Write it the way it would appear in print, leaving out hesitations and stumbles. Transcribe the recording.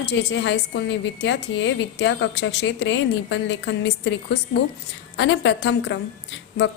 જે હાઈસ્કૂલની વિદ્યાર્થીએ વિદ્યા કક્ષા ક્ષેત્રે નિબંધ લેખન મિસ્ત્રી ખુશ્બુ અને પ્રથમ ક્રમ.